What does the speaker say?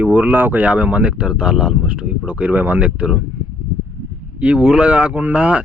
ఈ ఊర్లో ఒక 50 మంది ఎక్కుతారు తాళ్ళు ఆల్మోస్ట్. ఇప్పుడు ఒక 20 మంది ఎక్కుతారు. ఈ ఊర్లో కాకుండా.